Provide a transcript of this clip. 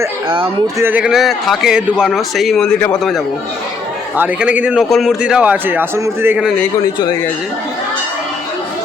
মূর্তিটা যেখানে থাকে ডুবানো, সেই মন্দিরটা প্রথমে যাব। আর এখানে কিন্তু নকল মূর্তিটাও আছে, আসল মূর্তিটা এখানে নেই, কোনো চলে গেছে।